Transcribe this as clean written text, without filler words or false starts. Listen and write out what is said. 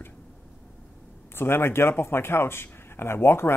So then I get up off my couch and I walk around.